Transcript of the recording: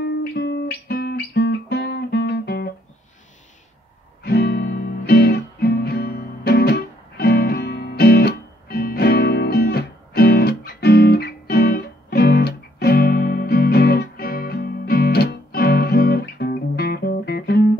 (no speech)